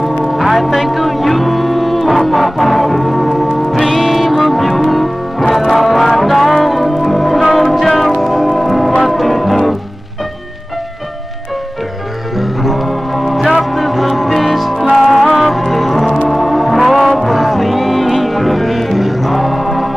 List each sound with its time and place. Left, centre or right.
0.2 s music: centre
12.4 s music: centre